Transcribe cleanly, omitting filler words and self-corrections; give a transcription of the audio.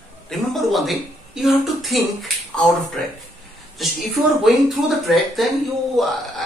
Remember one thing, you have to think out of track. Just if you are going through the track, then you